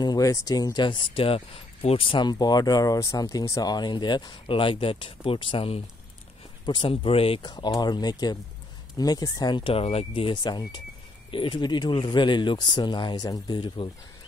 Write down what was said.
Wasting, just put some border or something so on in there like that. Put some brick or make a center like this, and it will really look so nice and beautiful.